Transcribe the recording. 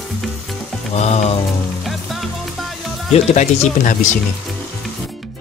Wow. Yuk kita cicipin habis ini.